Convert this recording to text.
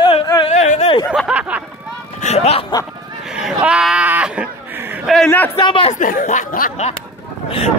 Hey, hey, hey, hey. Ah! Hey, next time.